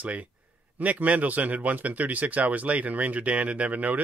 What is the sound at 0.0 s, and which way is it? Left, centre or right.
Speech, right.